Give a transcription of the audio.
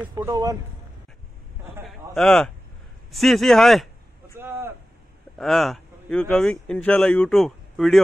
Photo one. See, hi. What's up? You coming inshallah YouTube video.